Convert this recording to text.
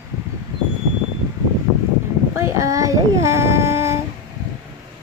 Bye, yeah.